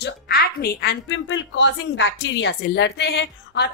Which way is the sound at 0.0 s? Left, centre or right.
Left.